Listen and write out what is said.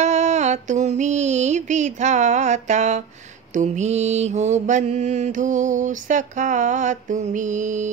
तुम्ही विधाता, तुम्ही हो बंधु सखा तुम्ही.